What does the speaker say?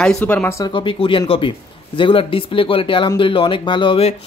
Hi super master copy, Korean copy, যেগুলোর display quality আলহামদুলিল্লাহ অনেক ভালো হবে।